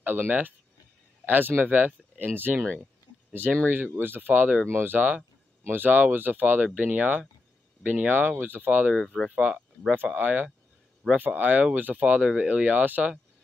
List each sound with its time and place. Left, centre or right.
0.0 s speech: right
8.9 s speech: centre
9.3 s speech: right